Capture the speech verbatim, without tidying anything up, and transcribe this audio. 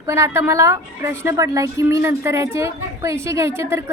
पण आता मला प्रश्न पडला आहे की मी नंतर ह्याचे पैसे घ्यायचे तर.